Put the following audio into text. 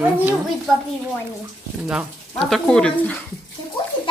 Он любит папиони. Да. Это курица. Это курица?